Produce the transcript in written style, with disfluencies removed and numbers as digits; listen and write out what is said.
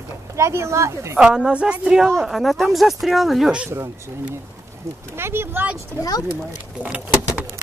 Can I be obliged? А она застряла, она там застряла, Леш. Can I be obliged to help?